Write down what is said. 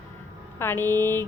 आणि.